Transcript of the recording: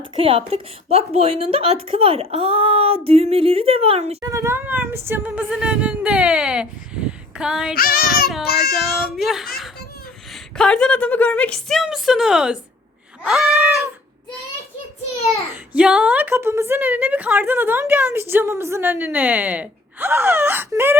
Atkı yaptık. Bak boynunda atkı var. Aa, düğmeleri de varmış. Adam varmış camımızın önünde. Kardan adam ya. Kardan adamı görmek istiyor musunuz? Aa! Ya kapımızın önüne bir kardan adam gelmiş camımızın önüne. Merhaba.